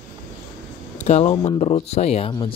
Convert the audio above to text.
Kalau menurut saya,